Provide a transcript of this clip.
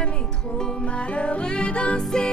Trop malheureux dans ses